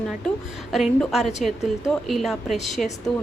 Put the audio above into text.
ఉన్నట్టు రెండు అరచేతులతో ఇలా ప్రెస్ చేస్తూ.